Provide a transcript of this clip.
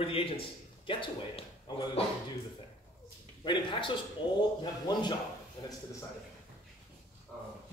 The agents get to weigh in on whether they can do the thing. Right? In Paxos, you have one job, and it's to decide a thing.